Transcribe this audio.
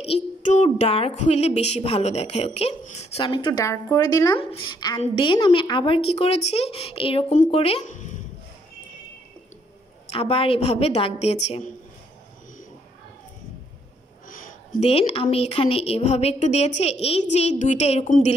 একটু ডার্ক হইলে বেশি ভালো দেখায়। ওকে, সো আমি একটু ডার্ক করে দিলাম। অ্যান্ড then আমি আবার কি করেছি, এরকম করে আবার এভাবে দাগ দিয়েছে। দেন আমি এখানে এভাবে একটু দিয়েছি। এই যে দুইটা এরকম দিলে।